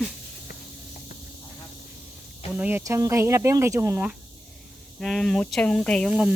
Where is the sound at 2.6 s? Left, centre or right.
Centre.